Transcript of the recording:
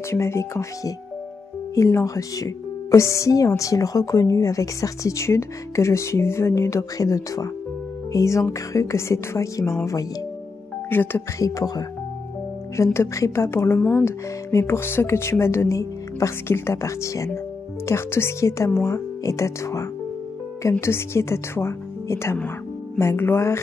Tu m'avais confiés. Ils l'ont reçu. Aussi ont-ils reconnu avec certitude que je suis venu d'auprès de toi, et ils ont cru que c'est toi qui m'as envoyé. Je te prie pour eux. Je ne te prie pas pour le monde, mais pour ceux que tu m'as donnés, parce qu'ils t'appartiennent. Car tout ce qui est à moi est à toi, comme tout ce qui est à toi est à moi. Ma gloire.